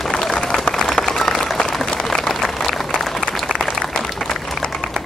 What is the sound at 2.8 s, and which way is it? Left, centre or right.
Applause, centre.